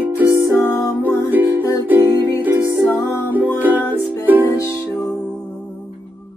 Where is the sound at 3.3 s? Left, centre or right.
Right.